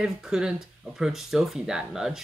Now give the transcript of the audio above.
Couldn't approach Sophie that much.